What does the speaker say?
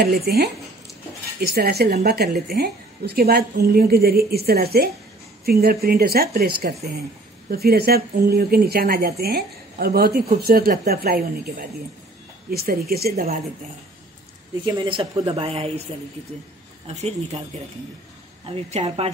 कर लेते हैं, इस तरह से लंबा कर लेते हैं। उसके बाद उंगलियों के जरिए इस तरह से फिंगरप्रिंट ऐसा प्रेस करते हैं, तो फिर ऐसा उंगलियों के निशान आ जाते हैं और बहुत ही खूबसूरत लगता है फ्राई होने के बाद। ये इस तरीके से दबा देते हैं। देखिए मैंने सबको दबाया है इस तरीके से। और फिर निकाल के रखेंगे। अब एक 4-5।